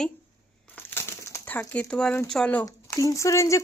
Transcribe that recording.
থাকে তো বললাম চলো 300 রেঞ্জে।